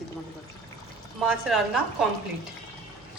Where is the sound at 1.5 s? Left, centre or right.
Centre.